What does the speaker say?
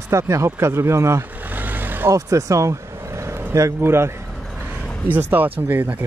Ostatnia hopka zrobiona. Owce są jak w górach i została ciągle jedna.